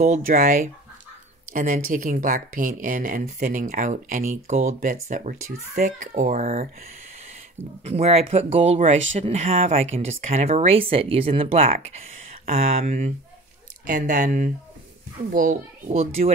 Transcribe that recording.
Gold dry, and then taking black paint in and thinning out any gold bits that were too thick, or where I put gold where I shouldn't have, I can just kind of erase it using the black. And then we'll do